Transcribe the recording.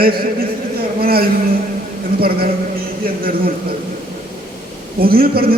KSFDC ചെയർമാനായിരുന്നു എന്ന് പറഞ്ഞാൽ PG എന്തായിരുന്നു മനസ്സിലായി. പൊതുവെ പറഞ്ഞ.